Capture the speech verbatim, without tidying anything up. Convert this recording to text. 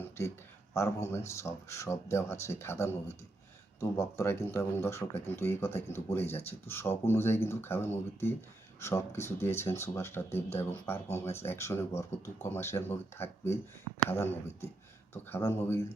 ঠিক পারফরমেন্স সব সব দেওয়া আছে খাদান মুভিতে। তো ভক্তরা কিন্তু এবং দর্শকরা কিন্তু এই কথা কিন্তু বলেই যাচ্ছে। তো সব অনুযায়ী কিন্তু খাদান মুভিতে সব কিছু দিয়েছেন সুপারস্টার দেবদা এবং পারফরমেন্স অ্যাকশনে ভরপুর। তো কমার্শিয়াল মুভি থাকবে খাদান মুভিতে। তো খাদান মুভি।